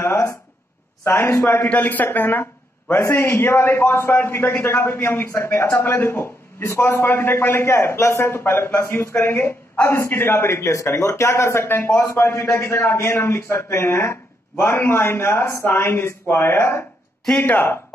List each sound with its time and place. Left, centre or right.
0.0 s a sound: left
1.0 s a man's voice: left
1.6 s a man's voice: left